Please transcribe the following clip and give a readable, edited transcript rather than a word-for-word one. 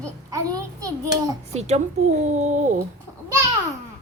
อันนี้สีแดง สีชมพู แดง